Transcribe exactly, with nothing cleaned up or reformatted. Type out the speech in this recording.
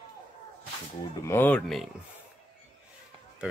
Good morning.